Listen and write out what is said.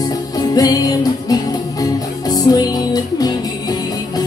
Bend with me, sway with me.